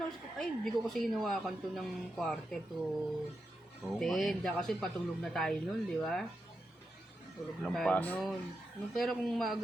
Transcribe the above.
Ay, hindi ko kasi hinawakan to ng 9:45. Oo nga. Da, kasi patulog na tayo nun, di ba? Tulog na tayo Lampas. nun. No, pero kung maaga.